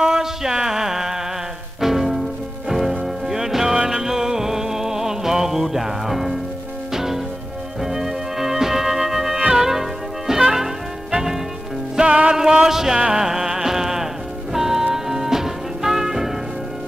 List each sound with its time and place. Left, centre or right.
0.0 s a sound: centre
1.8 s music: centre
12.1 s music: right
12.6 s music: centre